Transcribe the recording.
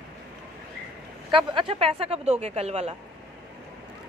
कब, अच्छा पैसा कब दोगे कल वाला?